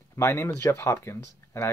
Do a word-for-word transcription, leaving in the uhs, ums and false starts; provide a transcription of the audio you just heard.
My name is Jeff Hopkins, and I